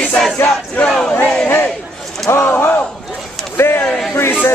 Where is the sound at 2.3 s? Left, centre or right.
Left.